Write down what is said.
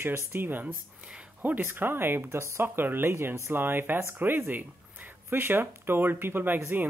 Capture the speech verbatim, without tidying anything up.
Stevens, who described the soccer legend's life as crazy. Fisher told People magazine.